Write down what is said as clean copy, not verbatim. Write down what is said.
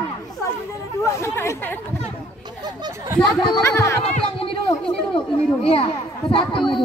Satu. Tapi yang ini dulu, ini dulu, ini dulu. Iya. Satu.